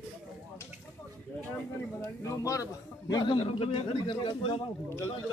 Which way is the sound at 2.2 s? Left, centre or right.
Left.